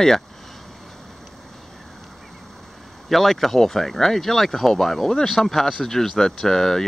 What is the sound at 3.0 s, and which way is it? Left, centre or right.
Speech, centre.